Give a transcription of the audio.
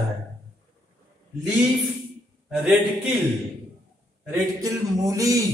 है। लीफ रेडकिल, रेडकिल मूली।